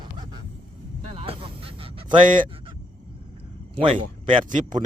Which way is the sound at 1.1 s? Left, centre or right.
Right.